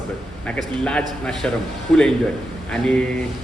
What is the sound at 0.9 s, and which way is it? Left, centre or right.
Speech, centre.